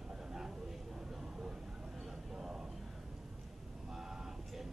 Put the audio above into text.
พัฒนาตัวเองพอสมควรแล้วก็ มาเป็น